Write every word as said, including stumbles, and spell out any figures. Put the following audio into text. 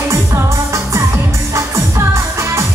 มันโตใจมันแบบจัมโบ้ไง